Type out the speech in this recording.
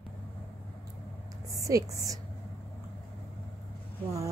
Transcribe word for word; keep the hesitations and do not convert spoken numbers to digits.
Six. One.